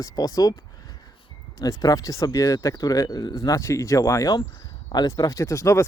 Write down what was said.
Sposób. Sprawdźcie sobie te, które znacie i działają, ale sprawdźcie też nowe.